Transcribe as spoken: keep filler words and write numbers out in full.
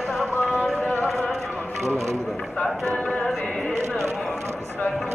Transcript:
అయింది కదా.